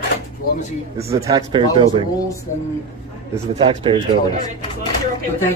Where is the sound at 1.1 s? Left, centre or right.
Centre.